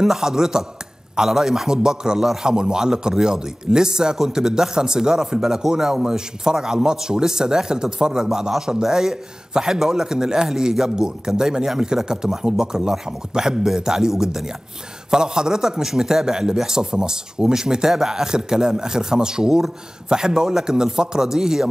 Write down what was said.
ان حضرتك على رأي محمود بكر الله يرحمه المعلق الرياضي، لسه كنت بتدخن سيجارة في البلكونة ومش بتتفرج على الماتش ولسه داخل تتفرج بعد 10 دقايق، فأحب أقول لك إن الأهلي جاب جون. كان دايما يعمل كده كابتن محمود بكر الله يرحمه، كنت بحب تعليقه جدا يعني. فلو حضرتك مش متابع اللي بيحصل في مصر ومش متابع آخر كلام آخر 5 شهور، فأحب أقول لك إن الفقرة دي هي.